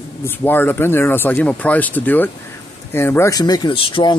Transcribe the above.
It's wired up in there, and so I gave him a price to do it. And we're actually making it strong.